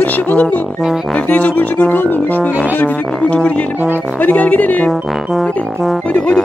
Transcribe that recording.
Alışveriş yapalım mı? Evde hiç abur cubur kalmamış. Beraber gidip abur cubur yiyelim. Hadi gel gidelim. Hadi hadi hadi.